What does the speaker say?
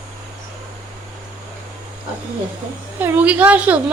রুগী খাওয়ার স্যুপ।